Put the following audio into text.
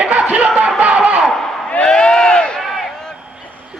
এটা ছিল তার দাওয়াত।